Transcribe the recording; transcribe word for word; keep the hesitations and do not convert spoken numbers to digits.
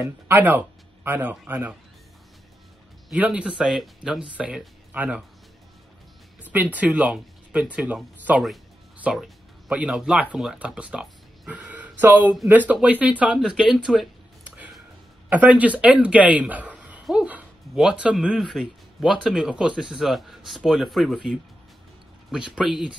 I know, I know, I know. You don't need to say it. You don't need to say it. I know. It's been too long. It's been too long. Sorry. Sorry. But, you know, life and all that type of stuff. So, let's not waste any time. Let's get into it. Avengers Endgame. Whew, what a movie. What a movie. Of course, this is a spoiler-free review, which is pretty easy.